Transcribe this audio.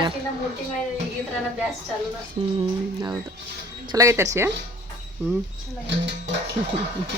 3 ತಿಂಗಳ ಈ ಥರ ಬ್ಯಾಸ್ ಚಾಲು. ಹ್ಞೂ, ಹೌದು, ಚಲೋ ಆಗೈತೆ ಅರ್ಷಿ. ಹ್ಞೂ.